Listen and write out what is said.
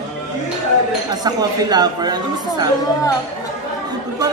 As a coffee lover, ano masasabi mo?